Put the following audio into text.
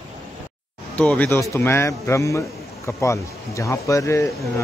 तो अभी दोस्तों मैं ब्रह्म कपाल, जहाँ पर।